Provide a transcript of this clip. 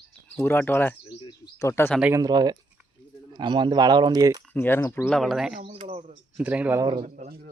ஊராட்டு வலை தொட்டால் சண்டைக்கு வந்துடுவாங்க. நம்ம வந்து வலை விட முடியாது. இங்கே யாருங்க ஃபுல்லாக வலை தான். இதில் எங்கிட்ட வலை விடுறது.